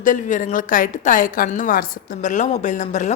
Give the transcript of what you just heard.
കൂടുതൽ വിവരങ്ങൾക്കായിട്ട് താഴെ കാണുന്ന വാട്സപ്പ് നമ്പറിലോ മൊബൈൽ നമ്പറിലോ.